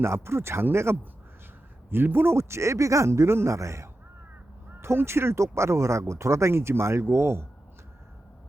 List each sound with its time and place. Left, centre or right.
0.0 s speech: right
1.9 s speech: right
4.8 s speech: right